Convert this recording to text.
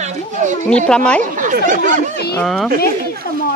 มีปลาไหม อ๋อ